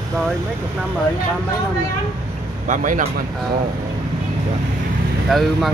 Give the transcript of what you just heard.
Rồi mấy chục năm rồi, ba mấy năm rồi. Ba mấy năm anh? À. Từ mà.